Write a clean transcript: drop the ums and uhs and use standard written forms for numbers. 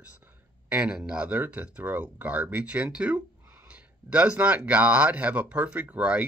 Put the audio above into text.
and another to throw garbage into? Does not God have a perfect right